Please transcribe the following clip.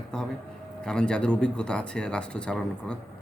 হবে, কারণ যাদের অভিজ্ঞতা আছে রাষ্ট্র চালনা করার।